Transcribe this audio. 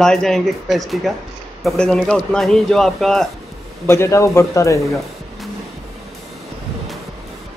बढ़ाए जाएंगे कैपेसिटी का कपड़े धोने का, उतना ही जो आपका बजट है वो बढ़ता रहेगा।